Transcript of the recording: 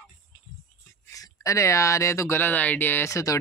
अरे यार ये तो गलत आइडिया है, ऐसे थोड़ी।